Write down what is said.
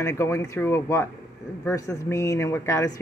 Of going through of what verses mean and what God is